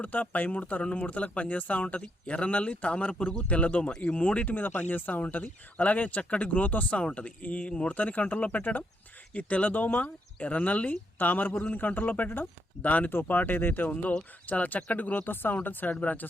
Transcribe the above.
ముడత, పై ముడత రెండు ముడతలకు పనిచేస్తూ ఉంటుంది. ఎర్రనల్లి, తామర పురుగు, తెల్లదోమ ఈ మూడింటి మీద పనిచేస్తూ ఉంటుంది. అలాగే చక్కటి గ్రోత్ వస్తూ ఉంటుంది. ఈ ముడతని కంట్రోల్లో పెట్టడం, ఈ తెల్లదోమ, ఎర్రనల్లి, తామర పురుగుని కంట్రోల్లో పెట్టడం, దానితో పాటు ఏదైతే ఉందో చాలా చక్కటి గ్రోత్ వస్తూ ఉంటుంది సైడ్ బ్రాంచెస్.